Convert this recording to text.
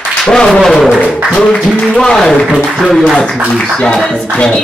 Bravo! Coming to you live from Curiosity Shop and Cafe.